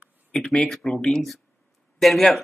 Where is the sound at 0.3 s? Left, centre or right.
Centre.